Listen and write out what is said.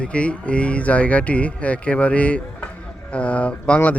থেকেই এই জায়গাটি একেবারে বাংলাদেশ।